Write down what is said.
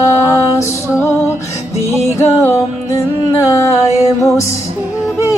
네가 없는 나의 모습이.